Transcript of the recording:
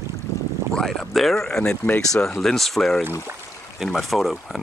Right up there, and it makes a lens flare in my photo. And